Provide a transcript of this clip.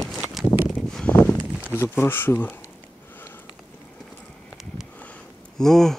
Запрошило. Но.